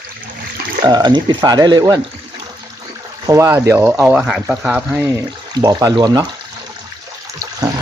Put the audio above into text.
อันนี้ปิดฝาได้เลยอ้วน เพราะว่าเดี๋ยวเอาอาหารปลาคาร์ฟให้บ่อปลารวมเนาะ